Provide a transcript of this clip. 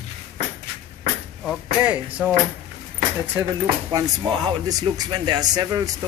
Okay, so let's have a look once more how this looks when there are several stones.